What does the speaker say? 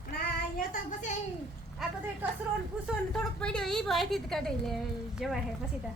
પણ આ અહીંયા તો પછી આ બધો કચરો ને કુસો ને થોડોક પડ્યો એ અહીંથી જ કાઢી લે જવા હે પછી તો.